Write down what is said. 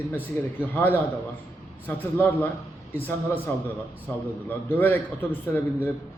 Edilmesi gerekiyor. Hala da var. Satırlarla insanlara saldırdılar. Döverek otobüslere bindirip.